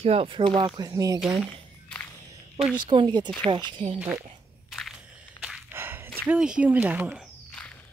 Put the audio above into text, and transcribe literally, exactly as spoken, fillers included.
You out for a walk with me again. We're just going to get the trash can, but it's really humid out.